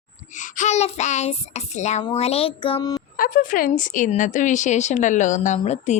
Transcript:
Hello fans, അസ്സലാമു അലൈക്കും. അപ്പോൾ ഫ്രണ്ട്സ്, ഇന്നത്തെ വിശേഷം ഉണ്ടല്ലോ, നമ്മൾ.